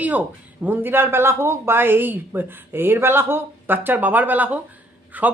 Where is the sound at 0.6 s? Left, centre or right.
Right.